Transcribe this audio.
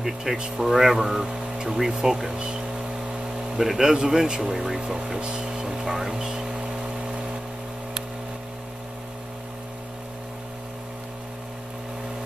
It takes forever to refocus, but it does eventually refocus sometimes.